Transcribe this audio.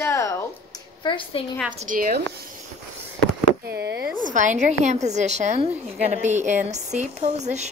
So, first thing you have to do is find your hand position. You're going to be in C position.